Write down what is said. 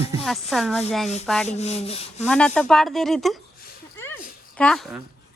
અસલ મજાની પાડી મહેંદી. મને તો પાડ દે રીતું કા.